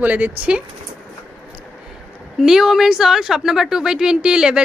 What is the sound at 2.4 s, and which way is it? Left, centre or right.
A woman's voice, centre.